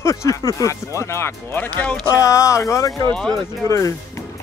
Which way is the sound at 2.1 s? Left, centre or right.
Left.